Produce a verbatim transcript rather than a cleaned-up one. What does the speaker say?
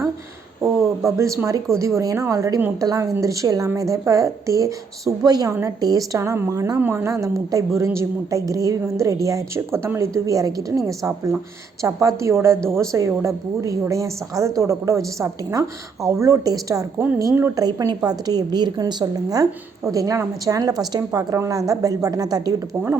ஓ bubbles மாதிரி கொதி வரும். ஏன்னா ஆல்ரெடி முட்டைலாம் வெந்துருச்சு எல்லாமே. இதை இப்போ தே சுவையான டேஸ்ட்டான மணமான அந்த முட்டை புரிஞ்சி முட்டை கிரேவி வந்து ரெடி ஆயிடுச்சு. கொத்தமல்லி தூவி இறக்கிட்டு நீங்கள் சாப்பிட்லாம். சப்பாத்தியோட, தோசையோட, பூரியோட, ஏன் சாதத்தோட கூட வச்சு சாப்பிட்டிங்கன்னா அவ்வளோ டேஸ்ட்டாக இருக்கும். நீங்களும் ட்ரை பண்ணி பார்த்துட்டு எப்படி இருக்குன்னு சொல்லுங்கள். ஓகேங்களா? நம்ம சேனலை ஃபஸ்ட் டைம் பார்க்குறவங்களா இருந்தால் பெல் பட்டனை தட்டி விட்டு போங்க.